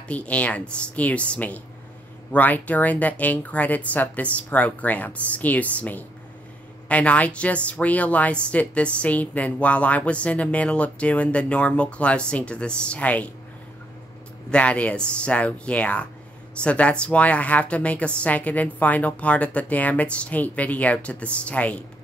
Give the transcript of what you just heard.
The end, excuse me. Right during the end credits of this program, excuse me. And I just realized it this evening while I was in the middle of doing the normal closing to this tape. That is, so yeah. So that's why I have to make a second and final part of the damaged tape video to this tape.